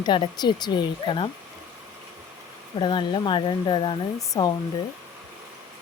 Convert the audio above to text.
അടച്ച് വെച്ച് വേവിക്കണം. ഇവിടെ നല്ല മഴ ഉണ്ട്, അതാണ് സൗണ്ട്.